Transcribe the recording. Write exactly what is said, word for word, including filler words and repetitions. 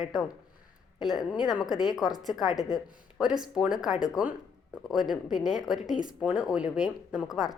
കേട്ടോ. ഇനി നമുക്കിതേ കുറച്ച് കടുക്, ഒരു സ്പൂണ് കടുകും ഒരു പിന്നെ ഒരു ടീസ്പൂണ് ഉലുവയും നമുക്ക് വറുത്ത്.